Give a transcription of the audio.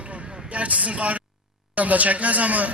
Gerçi sizin karnınız da çekmez ama.